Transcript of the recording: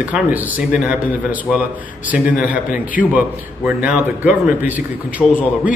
The communists, the same thing that happened in Venezuela, same thing that happened in Cuba, where now the government basically controls all the